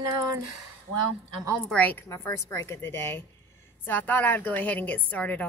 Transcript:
On? Well, I'm on break, my first break of the day. So I thought I'd go ahead and get started on.